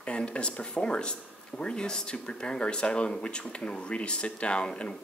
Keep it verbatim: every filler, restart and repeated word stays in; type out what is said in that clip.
And as performers, we're used to preparing a recital in which we can really sit down and